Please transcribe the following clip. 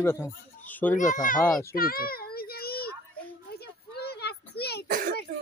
ব্যথা, শরীর ব্যথা, হ্যাঁ শরীর।